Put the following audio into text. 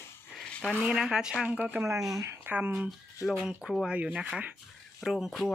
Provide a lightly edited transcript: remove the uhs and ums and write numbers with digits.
ตอนนี้นะคะช่างก็กำลังทำโรงครัวอยู่นะคะ โรงครัว